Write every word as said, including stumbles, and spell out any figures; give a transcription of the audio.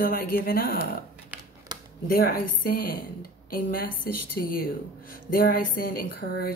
Like giving up. There I send a message to you. There I send encouragement.